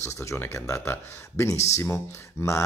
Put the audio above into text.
Stagione che è andata benissimo, ma